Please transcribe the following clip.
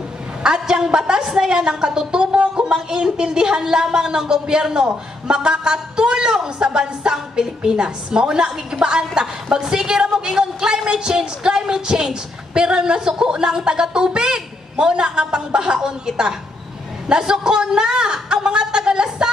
At yung batas na yan, ang katutubo, kung mangintindihan lamang ng gobyerno, makakatulong sa bansang Pilipinas. Mauna, gigibaan kita. Magsige ra mo ingon, climate change, climate change. Pero nasuko na ang taga-tubig. Mauna nga pangbahaon kita. Nasuko na ang mga tagalasa.